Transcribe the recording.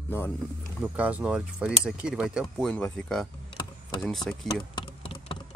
No caso, na hora de fazer isso aqui, ele vai ter apoio, não vai ficar fazendo isso aqui, ó.